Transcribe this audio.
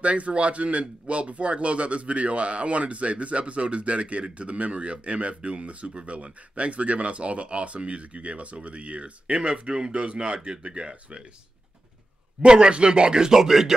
Thanks for watching, and well, before I close out this video, I wanted to say this episode is dedicated to the memory of MF Doom, the supervillain. Thanks for giving us all the awesome music you gave us over the years. MF Doom does not get the gas face. But Rush Limbaugh gets the big